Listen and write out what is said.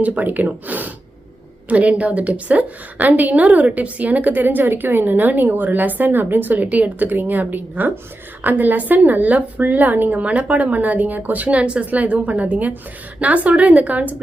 படிக்கணும். ரெண்டாவது tips. And இன்னொரு ஒரு டிப்ஸ் எனக்கு தெரிஞ்ச வரைக்கும் என்னென்னா, நீங்கள் ஒரு லெசன் அப்படின்னு சொல்லிட்டு எடுத்துக்கிறீங்க அப்படின்னா அந்த லெசன் நல்லா ஃபுல்லாக நீங்கள் மனப்பாடம் பண்ணாதீங்க, கொஷின் ஆன்சர்ஸ்லாம் எதுவும் பண்ணாதீங்க. நான் சொல்கிற இந்த கான்செப்ட்.